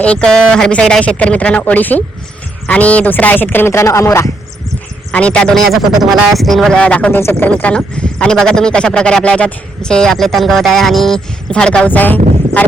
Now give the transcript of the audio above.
एक हर्बिसाईड आहे शेतकरी मित्रांनो ओडिशी आणि दुसरा आहे शेतकरी मित्रांनो अमोरा. आणि त्या दोन्ही याचा फोटो तुम्हाला स्क्रीनवर दाखवून देईल शेतकरी मित्रांनो. आणि बघा तुम्ही कशा प्रकारे आपल्या याच्यात जे आपले तणगवत आहे आणि झाडकाऊच आहे.